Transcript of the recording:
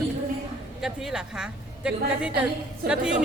ด้วยไหมคะ กะทิเหรอคะจะกะทิจะกะทิ